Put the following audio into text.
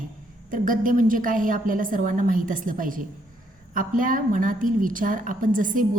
तर गद्य म्हणजे काय हे आपल्याला सर्वांना माहीत असलं पाहिजे. आपल्या मनातील विचार आपण जसे.